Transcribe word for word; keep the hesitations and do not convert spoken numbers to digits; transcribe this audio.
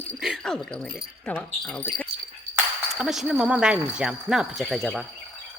Al bakalım hadi. Tamam, aldık. Ama şimdi mama vermeyeceğim. Ne yapacak acaba?